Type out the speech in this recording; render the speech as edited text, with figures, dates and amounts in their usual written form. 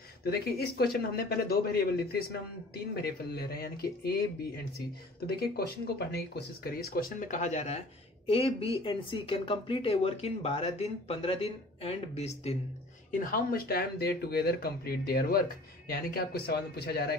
तो देखिए इस क्वेश्चन में हमने पहले दो वेरिएबल लिए थे, इसमें हम तीन वेरिएबल ले रहे हैं, यानी कि A, B and सी। तो देखिए क्वेश्चन को पढ़ने की कोशिश करिए। इस क्वेश्चन में कहा जा रहा है A, B and C can complete a work in 12 दिन, 15 दिन एंड 20 दिन। In how much time they together complete their work. यानी कि आपको सवाल में पूछा जा रहा है।